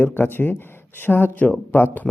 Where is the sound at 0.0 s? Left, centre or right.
Left.